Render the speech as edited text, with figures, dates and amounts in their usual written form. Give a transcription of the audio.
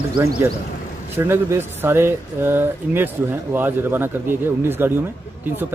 Join किया था। Srinagar based सारे इनमेट्स जो हैं वो आज रवाना कर दिए गए 19 गाड़ियों में। 300।